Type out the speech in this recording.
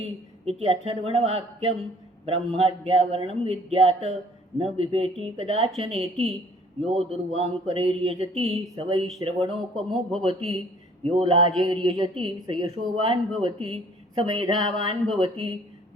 इति अथर्वणवाक्यं. ब्रह्माद्यावरणं विद्यात् न बिभेति कदाचनेति. यो दुर्वाङ्कुरैर्यजति स वै श्रवणोपमो भवति. यो लाजैर्यजति स यशोवान् भवति, स मेधावान् भवति.